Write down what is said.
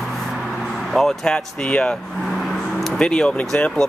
I'll attach the video of an example of